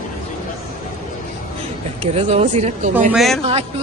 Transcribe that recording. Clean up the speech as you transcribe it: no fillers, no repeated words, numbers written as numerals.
¿A qué horas vamos a ir a comer? Comer.